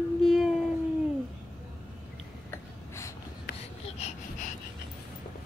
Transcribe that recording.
Yay!